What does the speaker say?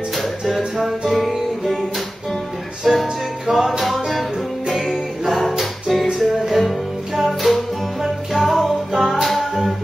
เธอเจอทางที่ดี ฉันจะขอนอนจากตรงนี้แหละที่เธอเห็นแค่ฝุ่นมันเข้าตา